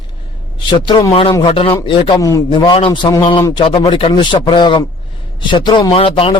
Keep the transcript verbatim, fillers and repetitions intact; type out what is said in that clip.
శత్రు మానం ఘటనం ఏకం నివారణం సంహరణం చేతబడి కనిష్ట ప్రయోగం. శత్రు మాన తాండవ.